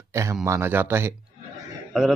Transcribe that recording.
अहम माना जाता है।